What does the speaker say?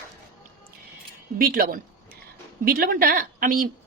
Bit লবণ। Bit লবণটা আমি